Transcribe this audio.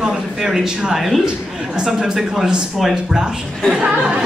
Call it a fairy child, and sometimes they call it a spoiled brat.